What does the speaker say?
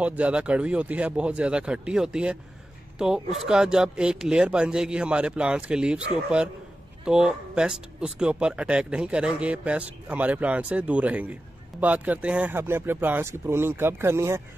बहुत ज़्यादा कड़वी होती है, बहुत ज़्यादा खट्टी होती है। तो उसका जब एक लेयर बन जाएगी हमारे प्लांट्स के लीव्स के ऊपर तो पेस्ट उसके ऊपर अटैक नहीं करेंगे, पेस्ट हमारे प्लांट से दूर रहेंगे। बात करते हैं अपने अपने प्लांट्स की प्रूनिंग कब करनी है।